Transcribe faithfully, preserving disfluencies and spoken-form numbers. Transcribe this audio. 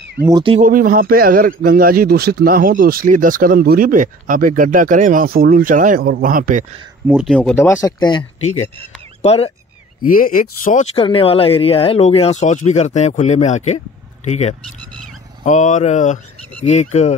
मूर्ति को भी वहाँ पे अगर गंगा जी दूषित ना हो तो इसलिए दस कदम दूरी पे आप एक गड्ढा करें, वहाँ फूल वूल चढ़ाएं और वहाँ पे मूर्तियों को दबा सकते हैं, ठीक है। पर ये एक शौच करने वाला एरिया है, लोग यहाँ शौच भी करते हैं खुले में आके, ठीक है। और ये एक।